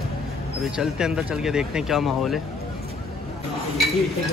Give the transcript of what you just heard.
अभी चलते हैं अंदर, चल के देखते हैं क्या माहौल है।